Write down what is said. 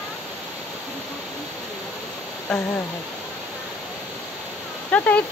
Cho